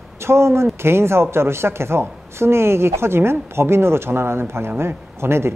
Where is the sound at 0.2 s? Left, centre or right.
Right.